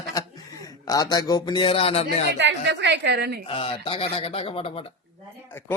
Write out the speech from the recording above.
आता गोपनीय राहणार नाही आता. त्याच काही खरं नाही. हा, टाका टाका टाका पटापटा.